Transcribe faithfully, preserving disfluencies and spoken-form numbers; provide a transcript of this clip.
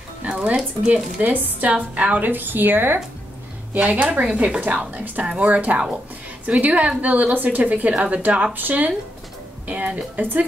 Now let's get this stuff out of here. Yeah, I gotta bring a paper towel next time, or a towel. So we do have the little certificate of adoption, and it's like